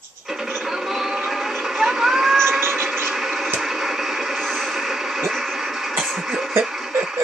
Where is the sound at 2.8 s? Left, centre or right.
Right.